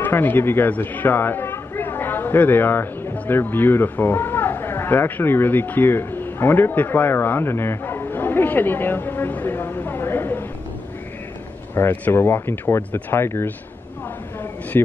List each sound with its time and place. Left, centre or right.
0.0 s a man's voice: left
11.7 s speech: left